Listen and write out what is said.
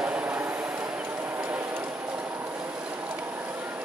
(no speech)